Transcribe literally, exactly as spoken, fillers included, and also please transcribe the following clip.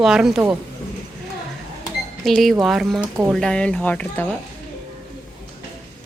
Warm ತಗೋ. ಇಲ್ಲಿ ವಾರ್ಮ, cold and hot ಇರ್ತಾವ.